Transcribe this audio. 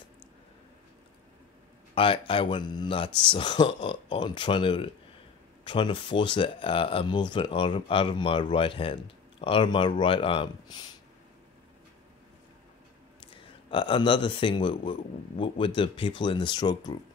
I went nuts on trying to force a movement out of my right hand, out of my right arm. Another thing with the people in the stroke group.